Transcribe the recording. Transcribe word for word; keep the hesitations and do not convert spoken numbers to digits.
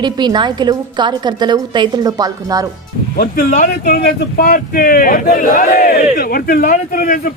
TDP నాయకులు, కార్యకర్తలు తదితరులు పాల్గొన్నారు. వర్ధిల్లాలి తెలుగుదేశం పార్టీ, వర్ధిల్లాలి తెలుగుదేశం.